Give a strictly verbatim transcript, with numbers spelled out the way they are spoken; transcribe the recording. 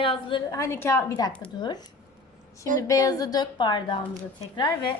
Beyazları hani ka- bir dakika dur. Şimdi beyazı dök bardağımıza tekrar ve